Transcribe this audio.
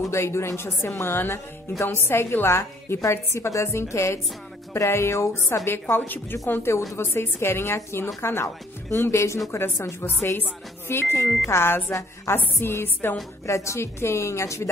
Aí durante a semana, então segue lá e participa das enquetes para eu saber qual tipo de conteúdo vocês querem aqui no canal. Um beijo no coração de vocês, fiquem em casa, assistam, pratiquem atividade.